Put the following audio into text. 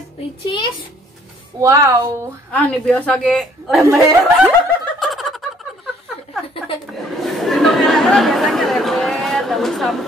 Ricis. Wow. Ah, ini biasa ge lember. Biasa ge lember, daun.